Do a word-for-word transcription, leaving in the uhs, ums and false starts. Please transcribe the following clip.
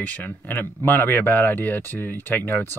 And it might not be a bad idea to take notes.